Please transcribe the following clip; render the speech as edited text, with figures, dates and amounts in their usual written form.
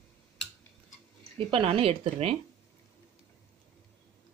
இப்போ நான் எடுத்துடுறேன்.